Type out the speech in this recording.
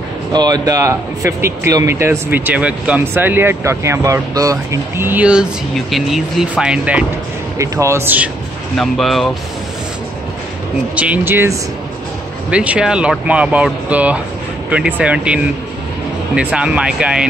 or the 50 kilometers, whichever comes earlier. Talking about the interiors, you can easily find that it hosts number of changes. We'll share a lot more about the 2017 Nissan Micra in